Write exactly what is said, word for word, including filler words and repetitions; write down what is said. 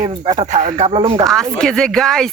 একটা গাবলা লুম। আজকে যে গাইস।